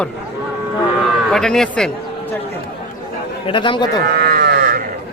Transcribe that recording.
কয়টা নিয়ে এসছেন? এটা দাম কত?